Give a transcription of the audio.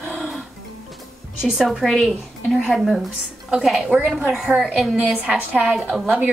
She's so pretty and her head moves. Okay, we're gonna put her in this hashtag love your